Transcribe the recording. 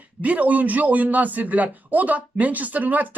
Bir oyuncuyu oyundan sildiler. O da Manchester United.